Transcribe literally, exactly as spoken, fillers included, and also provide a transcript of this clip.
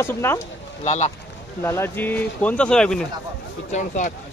शुभ नाम? लाला. लालाजी, कौन सा सोयाबीन है? पिचावन साठ.